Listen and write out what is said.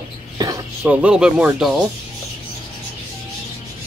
So a little bit more dull.